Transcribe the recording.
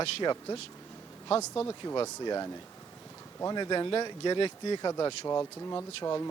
Aşı yaptır. Hastalık yuvası yani. O nedenle gerektiği kadar çoğaltılmalı, çoğalmalı.